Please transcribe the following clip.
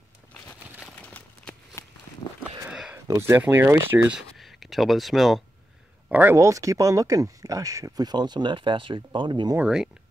Those definitely are oysters. You can tell by the smell. All right, well, let's keep on looking. Gosh, if we found some that fast, there's bound to be more, right?